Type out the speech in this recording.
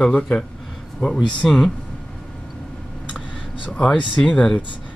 A look at what we see. So I see that it's